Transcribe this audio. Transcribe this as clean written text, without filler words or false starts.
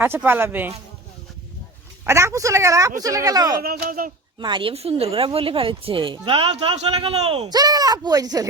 আচ্ছা পালাবে। আরে আপু চলে গেল, আপু চলে গেল। যাও যাও যাও। মারিয়াম সুন্দর করে বলে ফেলেছে। যাও যাও, চলে গেল। চলে গেল আপু, ওই যে চলে।